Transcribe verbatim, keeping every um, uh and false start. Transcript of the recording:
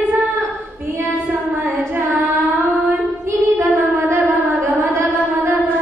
सा पिया समा जाओ, नी नी द प म द प म ग म द प म द प।